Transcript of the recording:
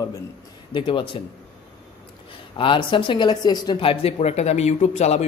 পারবেন, দেখতে পাচ্ছেন। আর স্যামসাং গ্যালাক্সি S10 5G প্রোডাক্টটাতে আমি ইউটিউব চালাবো।